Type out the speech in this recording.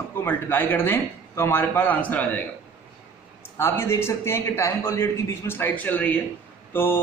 सबको मल्टीप्लाई कर दें तो हमारे पास आंसर आ जाएगा। आप ये देख सकते हैं कि time call rate की बीच में स्लाइड चल रही है, तो।